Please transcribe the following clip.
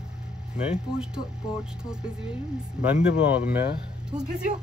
Ne? Borç toz bezi verir misin? Ben de bulamadım ya. Toz bezi yok.